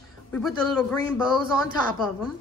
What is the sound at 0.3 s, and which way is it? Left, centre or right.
Speech, centre.